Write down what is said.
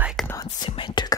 Like not symmetrical.